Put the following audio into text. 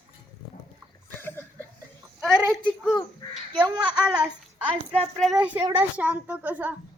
अरे चिकू, केव्हा आलास? आजचा प्रवेश एवढा शांत कसा?